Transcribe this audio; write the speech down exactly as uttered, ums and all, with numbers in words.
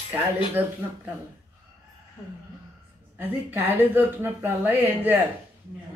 ఖాళీ దొరికినప్పుడల్లా, అది ఖాళీ దొరికినప్పుడల్లా ఏం చేయాలి?